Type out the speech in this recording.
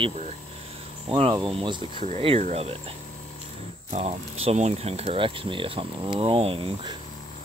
One of them was the creator of it. Someone can correct me if I'm wrong.